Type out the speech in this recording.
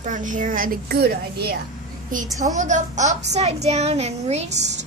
Brown Hare had a good idea. He tumbled up upside down and reached.